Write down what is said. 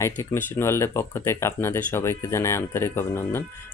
Hi tech machine ওয়ার্ল্ডের পক্ষ থেকে আপনাদের সবাইকে জানাই আন্তরিক অভিনন্দন।